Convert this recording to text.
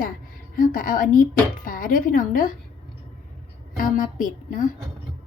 จ้ะเฮาก็เอาอันนี้ปิดฝาเด้อพี่น้องเด้อ เอามาปิดเนาะ